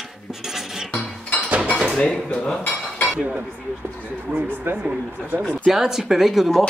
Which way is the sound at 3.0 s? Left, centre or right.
Centre.